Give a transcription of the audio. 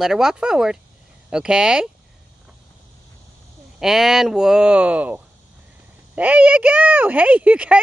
Let her walk forward. Okay? And whoa. There you go. Hey, you guys.